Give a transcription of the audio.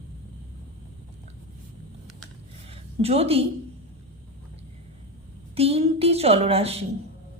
যদি তিনটি চলরাশি।